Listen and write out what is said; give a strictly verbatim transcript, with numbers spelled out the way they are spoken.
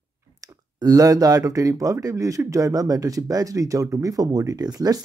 Learn the art of trading profitably, you should join my mentorship batch. Reach out to me for more details. Let's